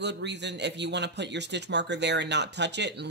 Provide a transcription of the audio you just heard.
Good reason if you want to put your stitch marker there and not touch it and